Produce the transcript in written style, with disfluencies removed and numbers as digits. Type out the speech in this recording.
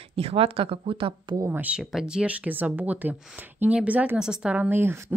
Нехватка какой-то помощи, поддержки, заботы. И не обязательно со стороны.